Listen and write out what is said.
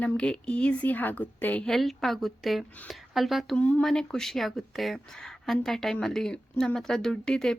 ನಮಗೆ ಈಸಿ ಆಗುತ್ತೆ, ಹೆಲ್ಪ್ ಆಗುತ್ತೆ ಅಲ್ವಾ? ತುಂಬಾ ಖುಷಿ ಆಗುತ್ತೆ ಅಂಥ ಟೈಮಲ್ಲಿ. ನಮ್ಮ ಹತ್ರ ದುಡ್ಡಿದೆ.